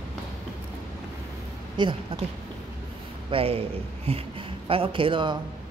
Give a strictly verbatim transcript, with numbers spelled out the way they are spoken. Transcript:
呢度，OK，喂，返屋企咯。